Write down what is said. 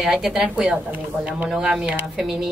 Hay que tener cuidado también con la monogamia femenina.